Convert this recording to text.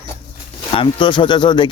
আমি তো সচরাচর দেখি।